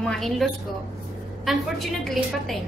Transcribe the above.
Mga in-laws ko. Unfortunately, patay.